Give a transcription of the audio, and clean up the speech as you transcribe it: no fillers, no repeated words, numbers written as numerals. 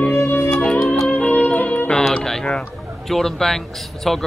Oh, okay. Yeah. Jordan Banks, photographer.